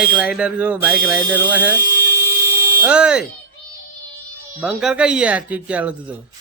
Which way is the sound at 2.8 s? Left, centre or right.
Centre.